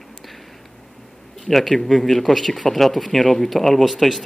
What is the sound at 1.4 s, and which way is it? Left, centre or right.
Speech, centre.